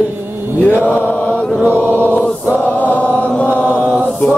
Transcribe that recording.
Як роса на.